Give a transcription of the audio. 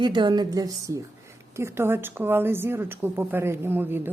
Відео не для всіх. Ті, хто гачкували зірочку у попередньому відео,